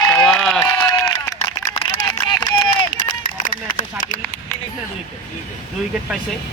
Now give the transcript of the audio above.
প্রথম ম্যাচে শাকিল 2 উইকেট পাইছে।